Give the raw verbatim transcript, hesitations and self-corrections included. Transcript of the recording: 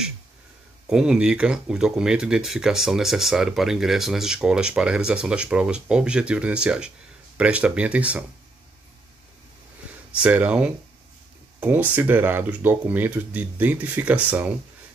Comunica os documentos de identificação necessários para o ingresso nas escolas para a realização das provas objetivas presenciais. Presta bem atenção. Serão considerados documentos de identificação.